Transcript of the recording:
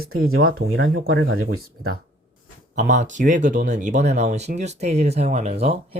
스테이지와 동일한 효과를 가지고 있습니다. 아마 기획 의도는 이번에 나온 신규 스테이지를 사용하면서.